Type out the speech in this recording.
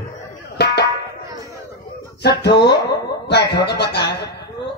सट्ठो बैठो तो बताए।